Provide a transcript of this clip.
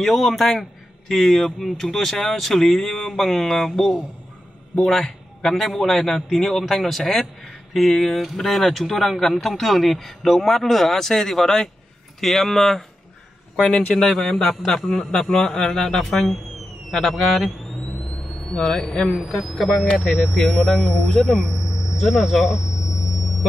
Nhiễu âm thanh thì chúng tôi sẽ xử lý bằng bộ này, gắn thêm bộ này là tín hiệu âm thanh nó sẽ hết. Thì đây là chúng tôi đang gắn thông thường thì đấu mát lửa AC thì vào đây, thì em quay lên trên đây và em đạp loa, đạp phanh, đạp ga đi. Rồi đấy, em các bác nghe thấy là tiếng nó đang hú rất là rõ.